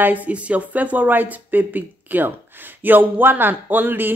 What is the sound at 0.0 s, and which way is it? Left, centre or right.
Speech, right.